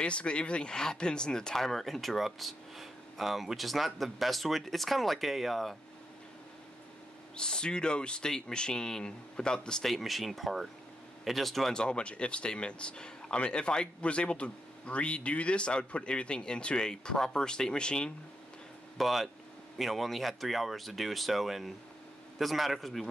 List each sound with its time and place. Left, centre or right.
0.0 s speech: left; by 5.8 s centre
7.3 s speech: centre
9.8 s speech: centre
11.7 s speech: centre
18.9 s speech: centre